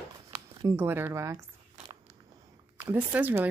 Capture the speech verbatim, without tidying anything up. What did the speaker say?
Glittered wax. This is really